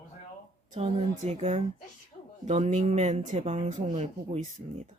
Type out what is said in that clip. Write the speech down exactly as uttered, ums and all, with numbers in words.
저는 지금 런닝맨 재방송을 보고 있습니다.